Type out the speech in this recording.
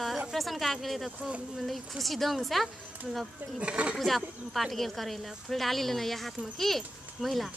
Operation कए के गेलै तऽ खूब मतलब खुशी दङ्गसँ मतलब ई खूब पूजा पाठ गेल करै लए, फुलडाली लेने यऽ हाथमे की महिला।